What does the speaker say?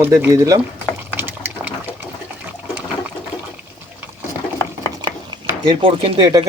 মধ্যে দিয়ে দিলাম। এরপর কিন্তু এটাকে